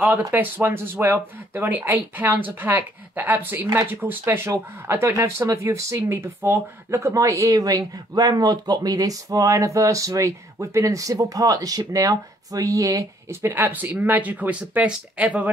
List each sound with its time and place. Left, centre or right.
0.3 s speech: right